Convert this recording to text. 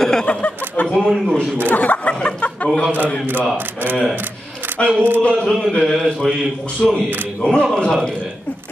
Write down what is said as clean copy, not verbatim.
고모님도 오시고 너무 감사드립니다. 예. 아니, 오다 들었는데 저희 곡성이 너무나 감사하게.